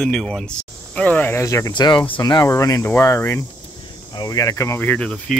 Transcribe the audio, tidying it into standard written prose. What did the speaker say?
The new ones. All right, as you can tell, so now we're running the wiring. We got to come over here to the fuse.